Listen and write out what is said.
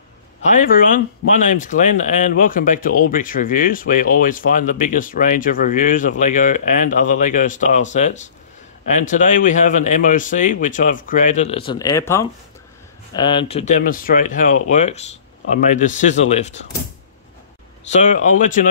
Hi everyone, my name's Glenn and welcome back to Allbricks Reviews. We always find the biggest range of reviews of Lego and other Lego style sets. And today we have an MOC which I've created. It's an air pump, and to demonstrate how it works, I made this scissor lift. So I'll let you know.